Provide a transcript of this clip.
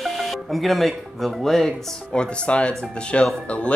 I'm gonna make the legs or the sides of the shelf a